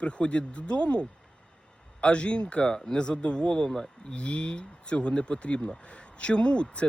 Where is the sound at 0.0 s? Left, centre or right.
Left.